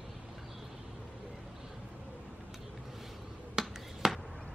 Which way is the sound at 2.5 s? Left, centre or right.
Centre.